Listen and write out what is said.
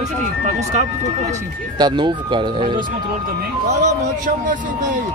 Tá com os cabos tudo completinho. Tá novo, cara. É. Dois controles também. Fala, mano, chama nós aí.